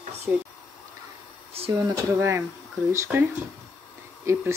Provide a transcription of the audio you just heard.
Все накрываем крышкой и.